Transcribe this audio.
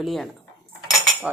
ജോലിയാണ്.